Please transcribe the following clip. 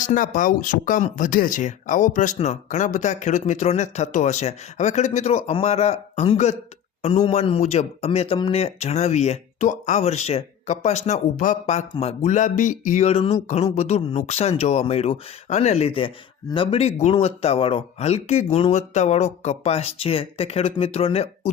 કપાસના ભાવ શું કામ વધે છે? આવો પ્રશ્ન ઘણા બધા ખેડૂત મિત્રોને થતો હશે. હવે ખેડૂત મિત્રો, અમારા અંગત અનુમાન મુજબ અમે તમને જણાવીએ તો આ વર્ષે કપાસના ઊભા પાકમાં ગુલાબી ઈયળનું ઘણું બધું નુકસાન જોવા મળ્યું. આને લીધે નબળી ગુણવત્તાવાળો, હલકી ગુણવત્તાવાળો કપાસ છે તે ખેડૂત મિત્રોને.